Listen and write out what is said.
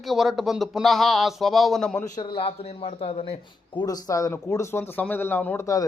ಹೊರಟು ಬಂದು ಪುನಃ ಆ ಸ್ವಭಾವವನ್ನು ಮನುಷ್ಯರಲ್ಲಿ ಆತನ ಏನು ಮಾಡ್ತಾ ಇದ್ದಾನೆ? ಕೂಡಿಸ್ತಾ ಇದ್ದಾನೆ. ಕೂಡಿಸುವಂಥ ಸಮಯದಲ್ಲಿ ನಾವು ನೋಡ್ತಾ ಇದ್ದೇವೆ.